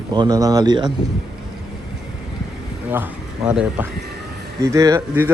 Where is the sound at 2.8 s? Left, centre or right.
Centre.